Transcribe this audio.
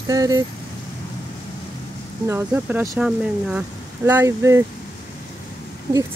4. No, zapraszamy na live'y. Nie chcę.